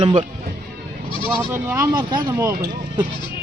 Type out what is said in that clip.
Number. आम्हाला काय mobile.